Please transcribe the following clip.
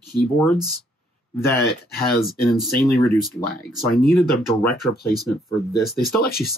keyboards that has an insanely reduced lag. So I needed the direct replacement for this. They still actually